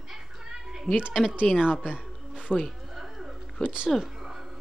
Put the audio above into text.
Niet in mijn tenen happen. Foei. Goed zo.